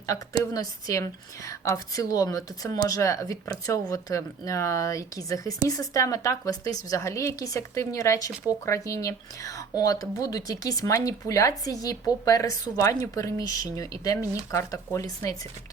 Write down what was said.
Активності в цілому, то це може відпрацьовувати якісь захисні системи, так, вестись взагалі якісь активні речі по країні. От, будуть якісь маніпуляції по пересуванню, переміщенню. Іде мені карта колісниці. Тобто